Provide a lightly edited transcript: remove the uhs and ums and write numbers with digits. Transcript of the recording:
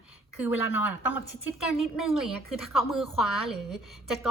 คือเวลานอนอะต้องแบบชิดๆกันนิดนึงอะไรเงี้ย คือถ้าเขามือขวาหรือจะ